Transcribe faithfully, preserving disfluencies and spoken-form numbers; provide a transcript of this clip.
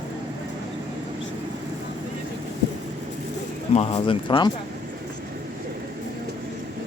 Магазин Крам.